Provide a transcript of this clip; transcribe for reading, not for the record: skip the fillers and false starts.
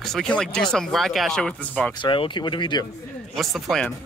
So we can like do some whack ass shit with this box, right? What do we do? What's the plan?